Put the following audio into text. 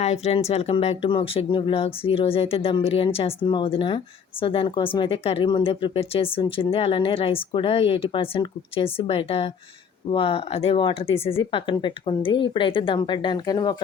Hi friends, welcome back to Mokshagna vlogs. ఈరోజు అయితే దమ్ బిర్యానీ చేస్తుంది మా వదిన. సో దానికోసం అయితే కర్రీ ముందే ప్రిపేర్ చేసి ఉంచింది. అలానే రైస్ కూడా 80% కుక్ చేసి బయట అదే వాటర్ తీసేసి పక్కన పెట్టుకుంది. ఇప్పుడైతే దమ్ పెట్టడానికని ఒక